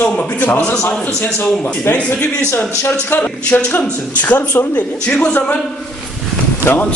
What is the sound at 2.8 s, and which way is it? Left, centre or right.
A man's voice, left.